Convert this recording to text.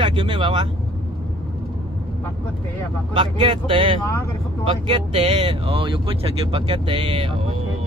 叫咩話話？白骨地啊，白吉地，白吉地，哦，肉骨茶叫白吉地，哦。